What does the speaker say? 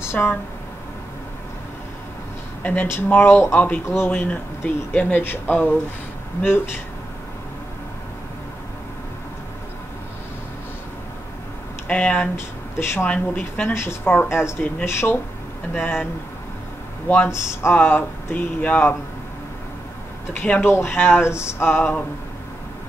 Concerned. And then tomorrow I'll be gluing the image of Mut. And the shrine will be finished as far as the initial, and then once the candle has